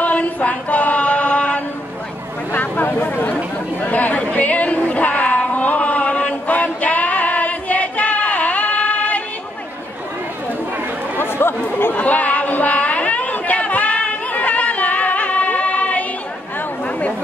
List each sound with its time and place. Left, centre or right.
0.0 s chant: left
2.5 s a sound: left
3.8 s chatter: left
11.1 s chatter: left
12.0 s chatter: left